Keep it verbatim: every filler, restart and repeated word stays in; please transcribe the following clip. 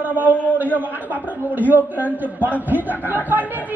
बाबू लोढ़ियो, अरे बाप रे, लोढ़ियो केहन छै, बर्फी जकाँ। यौ पंडीजी।